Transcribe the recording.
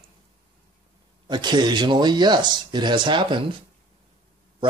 Occasionally, yes, it has happened.